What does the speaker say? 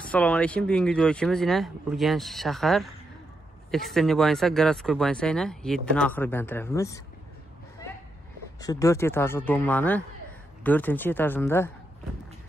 Assalomu alaykum. Bugungi videomiz yine Urganch shahar Экстренный больница, городской больница yine 7 oxiri ban tarafimiz. Shu 4 etajli domlani 4 etajida.